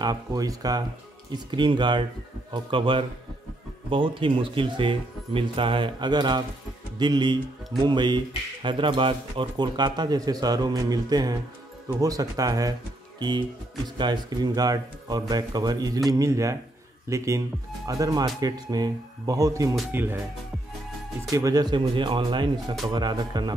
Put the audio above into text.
आपको इसका screen guard और कवर बहुत ही मुश्किल से मिलता है। अगर आप दिल्ली, मुंबई, हैदराबाद और कोलकाता जैसे शहरों में मिलते हैं तो हो सकता है कि इसका स्क्रीन गार्ड और back cover easily मिल जाए, लेकिन अदर मार्केट्स में बहुत ही मुश्किल है। इसके वजह से मुझे ऑनलाइन इसका कवर ऑर्डर करना।